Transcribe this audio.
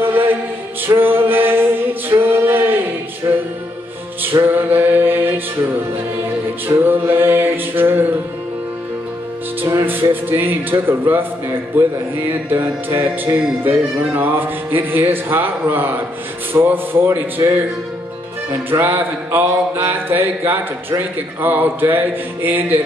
Truly, truly, true. Truly, truly, truly true. She turned 15, took a roughneck with a hand-done tattoo. They run off in his hot rod, 442. And driving all night, they got to drinking all day. Ended